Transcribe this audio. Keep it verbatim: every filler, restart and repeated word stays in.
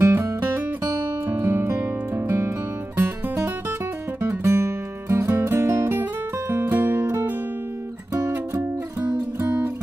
(no speech)